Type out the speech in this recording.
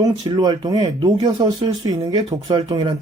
진로 활동에 녹여서 쓸 수 있는 게 독서 활동이란.